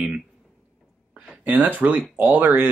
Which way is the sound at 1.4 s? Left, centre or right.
Right.